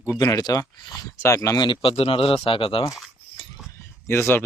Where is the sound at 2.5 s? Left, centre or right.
Left.